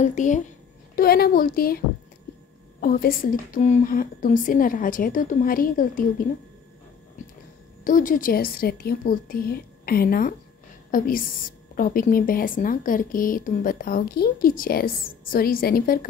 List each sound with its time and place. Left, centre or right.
0.0 s a woman's voice: left
2.8 s a woman's voice: left
7.8 s a woman's voice: left